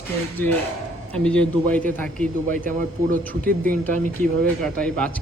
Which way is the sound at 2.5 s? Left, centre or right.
Right.